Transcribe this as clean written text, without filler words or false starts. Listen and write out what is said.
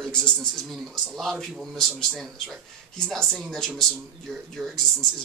Existence is meaningless. A lot of people misunderstand this, right? He's not saying that your existence is